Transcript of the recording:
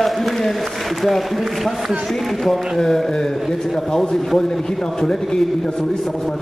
Übrigens fast zu spät gekommen, jetzt in der Pause. Ich wollte nämlich hinten auf Toilette gehen, wie das so ist, da muss man.